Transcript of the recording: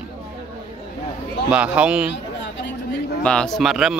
បាទហុងបាទស្មាត់រឹម។